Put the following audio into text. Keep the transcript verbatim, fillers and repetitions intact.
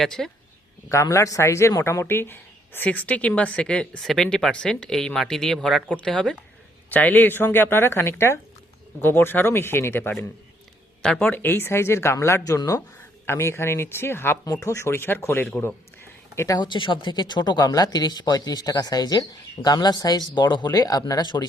গেছে। গামলার সাইজের মোটামুটি সিক্সটি কিংবা সেভেন্টি পার্সেন্ট এই মাটি দিয়ে ভরাট করতে হবে। চাইলে এর সঙ্গে আপনারা খানিকটা গোবর সারও মিশিয়ে নিতে পারেন। তারপর এই সাইজের গামলার জন্য আমি এখানে নিচ্ছি হাফ মুঠো সরিষার খোলের গুঁড়ো। এটা হচ্ছে সবথেকে ছোট গামলা, তিরিশ পঁয়ত্রিশ টাকা সাইজের। গামলার সাইজ বড় হলে আপনারা সরিষা।